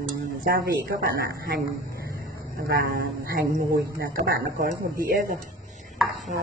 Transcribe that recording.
Gia vị các bạn ạ, hành và hành mùi là các bạn đã có một đĩa rồi.